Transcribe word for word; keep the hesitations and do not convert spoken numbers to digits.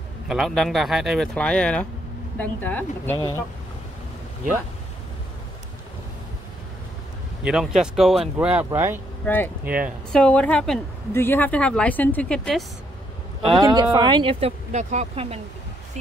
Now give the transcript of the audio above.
ឥឡូវដឹងថាហេតុអីវាថ្លៃហើយណា ដឹងតើ ហ្នឹងហើយ Yeah. You don't just go and grab, right? Right. Yeah. So what happened? Do you have to have license to get this? Or we can get Uh, fined if the the cop come and.